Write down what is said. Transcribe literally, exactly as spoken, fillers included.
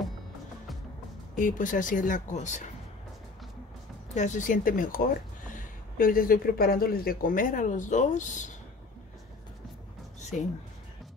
Y pues así es la cosa. Ya se siente mejor. Yo ahorita estoy preparándoles de comer a los dos. Sí.